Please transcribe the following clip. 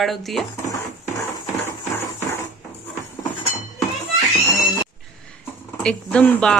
वाढवतीये. एकदम.